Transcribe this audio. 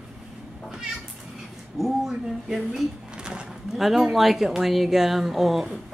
Ooh, you're gonna get me? I don't like it when you get them all.